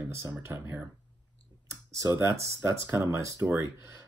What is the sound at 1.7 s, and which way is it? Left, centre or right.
Speech, right.